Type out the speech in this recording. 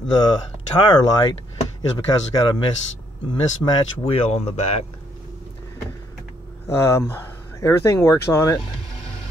The tire light is because it's got a mismatched wheel on the back. Everything works on it.